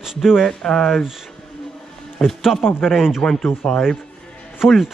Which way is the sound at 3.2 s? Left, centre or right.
Left.